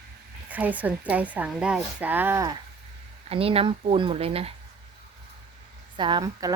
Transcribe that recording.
ใครสนใจสั่งได้จ้า อันนี้น้ำปูนหมดเลยนะ 3 กร